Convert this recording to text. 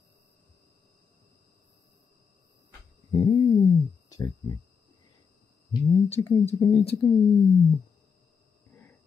Check me. Check me, check me, check me.